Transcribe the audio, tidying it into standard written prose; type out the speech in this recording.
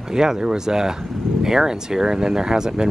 Yeah, there was Aaron's here, and then there hasn't been